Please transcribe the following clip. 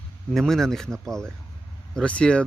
Не ми на них напали. Росія.